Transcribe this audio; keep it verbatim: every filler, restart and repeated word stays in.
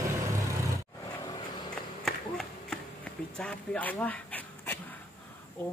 Uh, capek ya Allah. Oh.